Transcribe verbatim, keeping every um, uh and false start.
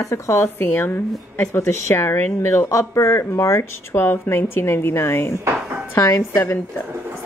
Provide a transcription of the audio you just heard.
Nassau Coliseum. I spoke to Sharon, middle upper, March twelfth, nineteen ninety-nine. Time seven.